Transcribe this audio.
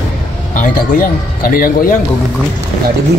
Ha, ini tak goyang. Kalau yang goyang, go go go. Ha, dia bunyi.